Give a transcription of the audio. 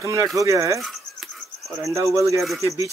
Minute हो गया है और अंडा उबल गया। देखिए बीच।